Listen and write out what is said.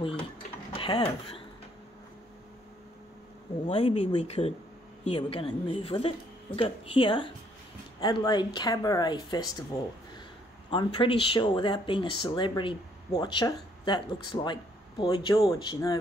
We have, maybe we could, yeah, we're going to move with it. We've got here Adelaide Cabaret Festival. I'm pretty sure, without being a celebrity watcher, that looks like Boy George, you know,